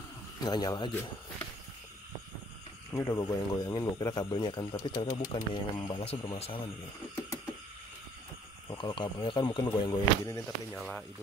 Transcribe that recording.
Nggak nyala aja. Ini udah gue goyang-goyangin, gue kira kabelnya kan, tapi ternyata bukan, kayaknya memang balasnya bermasalah nih. Oh, kalau kabelnya kan mungkin goyang-goyang gini ntar dia nyala hidup.